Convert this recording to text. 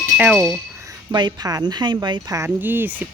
L ใบผานให้ใบผาน